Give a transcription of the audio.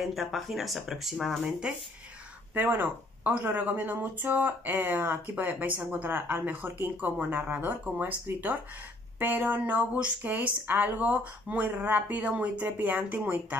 Páginas aproximadamente. Pero bueno, os lo recomiendo mucho. Aquí vais a encontrar al mejor King como narrador, como escritor, pero no busquéis algo muy rápido, muy trepidante y muy tal.